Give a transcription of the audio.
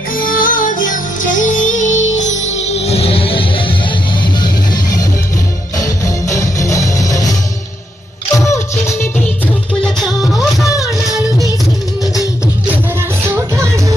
కావ్యాంజలి. ఓ చిన్నది చూపులతో బాణాలు వేసింది ఎవరా సోగాడు.